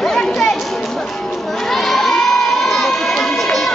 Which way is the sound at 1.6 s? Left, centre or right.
Centre.